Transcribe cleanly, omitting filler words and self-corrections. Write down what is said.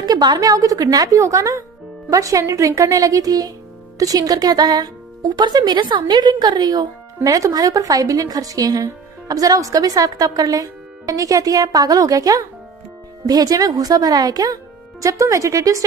के बार में आओगी तो किडनैप ही होगा ना। बट शैनी ड्रिंक करने लगी थी तो छीन कर कहता है, ऊपर से मेरे सामने ड्रिंक कर रही हो, मैंने तुम्हारे ऊपर 5 बिलियन खर्च किए हैं, अब जरा उसका भी हिसाब किताब कर ले। शैनी कहती है, पागल हो गया क्या, भेजे में घूसा भरा है क्या? जब तुम वेजिटेटिव।